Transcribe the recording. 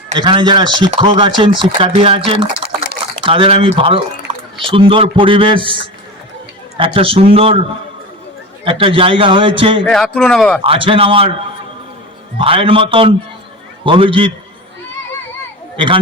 এখানে যারা শিক্ষক আছেন, শিক্ষার্থী আছেন, তাদের আমি ভালো সুন্দর পরিবেশ, একটা সুন্দর একটা জায়গা হয়েছে। হাত তুলো না বাবা। আছেন আমার ভাইয়ের মতন অভিজিৎ। এখানে।